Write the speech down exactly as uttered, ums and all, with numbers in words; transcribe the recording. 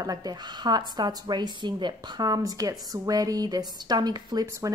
Like their heart starts racing, their palms get sweaty, their stomach flips when